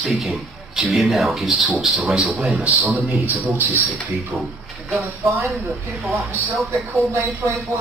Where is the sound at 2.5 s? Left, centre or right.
Right.